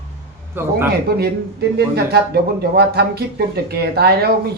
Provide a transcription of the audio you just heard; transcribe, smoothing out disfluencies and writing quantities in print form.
วงให้เพิ่นเห็นเด่นๆชัดๆเดี๋ยวเพิ่นจะว่าทำคลิปจนจะแก่ตายแล้วไม่